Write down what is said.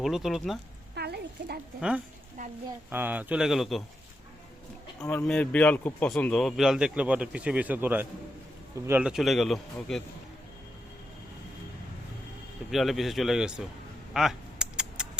হলুদ হলুদ না? হ্যাঁ হ্যাঁ, চলে গেল তো। আমার মেয়ের বিড়াল খুব পছন্দ, ও বিড়াল দেখলে পরে পিছিয়ে পিছিয়ে দৌড়ায়। তো বিড়ালটা চলে গেল, ওকে তো বিড়ালের পিছিয়ে চলে গেছে। আহ।